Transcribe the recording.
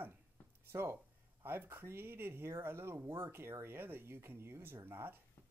So I've created here a little work area that you can use or not.